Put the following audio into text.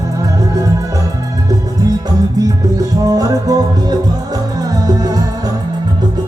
পৃথিবীতে স্বর্গকে পায়।